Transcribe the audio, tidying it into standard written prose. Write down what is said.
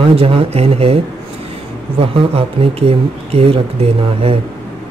जहाँ n है वहाँ आपने k रख देना है।